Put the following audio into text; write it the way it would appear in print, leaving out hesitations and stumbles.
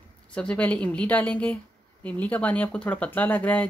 सबसे पहले इमली डालेंगे। इमली का पानी आपको थोड़ा पतला लग रहा है।